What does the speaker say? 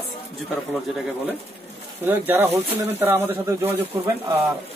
জুতার ফ্লোর যেটাকে বলে। তো যারা হোলসেল নেবেন তারা আমাদের সাথে যোগাযোগ করবেন। আর